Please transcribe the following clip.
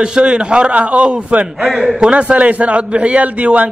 Doorashooyin xor ah oo hufan kuna salaysan codbixiyaal diiwaan.